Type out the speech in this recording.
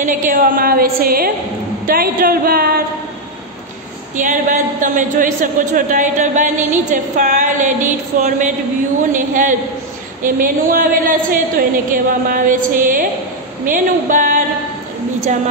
એને કહેવામાં આવે છે ટાઇટલ બાર. ત્યારબાદ તમે જોઈ શકો છો, ટાઇટલ બારની નીચે file, edit, format, view ને હેલ્પ એ મેનુ આવેલા છે, તો એને કહેવામાં આવે છે મેનુ બાર. બીજામાં.